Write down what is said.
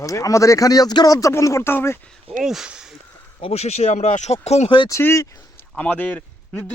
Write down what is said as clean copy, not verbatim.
আমাদের এখানেই আজকে রাত যাপন করতে হবে। উফ, অবশেষে আমরা সক্ষম হয়েছি আমাদের।